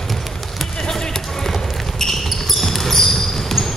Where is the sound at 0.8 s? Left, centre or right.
Centre.